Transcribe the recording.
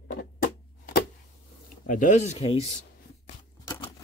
Alright, there's his case.